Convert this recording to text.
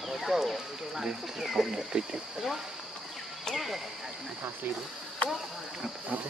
នេះថតមកតិចទៀត ថាស្លី អត់ទេ។